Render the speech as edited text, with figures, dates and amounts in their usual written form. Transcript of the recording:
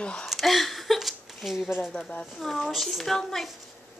Here, you better have that bath. Oh, she spilled my.